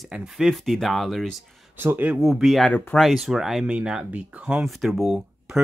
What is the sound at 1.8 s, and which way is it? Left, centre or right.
Speech, right.